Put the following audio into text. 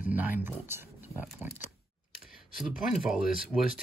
9 volts to that point. So the point of all this was